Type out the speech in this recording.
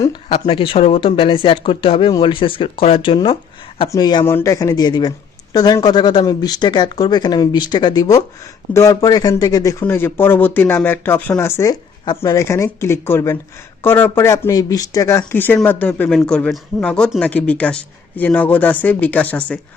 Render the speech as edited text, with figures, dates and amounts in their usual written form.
আপনাকে সর্বপ্রথম balance add করতে হবে মোবাইল রিচার্জ করার জন্য। আপনি ওই অ্যামাউন্টটা এখানে দিয়ে দিবেন। তো ধরেন কথা কথা আমি 20 টাকা অ্যাড করবো, এখানে আমি 20 টাকা দিব। দেওয়ার পর এখান থেকে দেখুন ওই যে পরবর্তী নামে একটা অপশন আছে, আপনারা এখানে ক্লিক করবেন। করার পরে আপনি এই 20 টাকা কিসের মাধ্যমে পেমেন্ট করবেন, নগদ নাকি বিকাশ? এই যে নগদ আছে, বিকাশ আছে।